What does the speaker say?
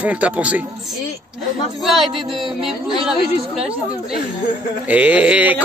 Fond de ta pensée. Et tu peux arrêter de m'éblouir avec du flash, s'il te plaît? Et